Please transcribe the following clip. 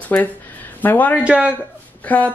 With my water jug, cup.